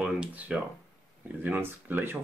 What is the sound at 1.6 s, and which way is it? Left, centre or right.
Speech, right.